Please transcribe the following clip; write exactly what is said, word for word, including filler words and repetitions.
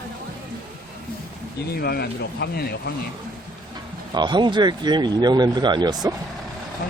이름이 마음에 안 들어. 황해네요, 황해. 아, 황제 게임 인형랜드가 아니었어?